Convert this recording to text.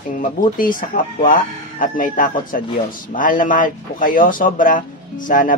Mabuti sa kapwa at may takot sa Diyos. Mahal na mahal ko kayo sobra. Sana.